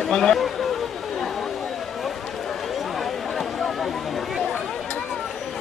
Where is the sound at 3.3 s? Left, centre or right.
Centre.